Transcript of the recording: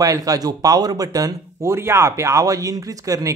Mobile का जो power button और यहाँ पे आवाज़ इंक्रीज करने।